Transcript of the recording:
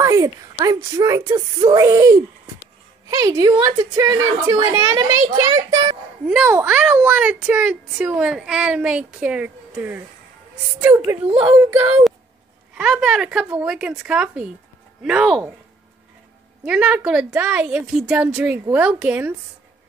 Quiet! I'm trying to sleep! Hey, do you want to turn into an anime character? No, I don't want to turn into an anime character. Stupid logo! How about a cup of Wilkins coffee? No! You're not gonna die if you don't drink Wilkins.